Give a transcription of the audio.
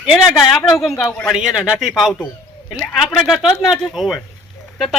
એને ગાય, આપણે હુકમ ગાવું પડે? પણ એને નથી ફાવતું. એટલે આપણે ગતો જ નાચે. હોવે. તો.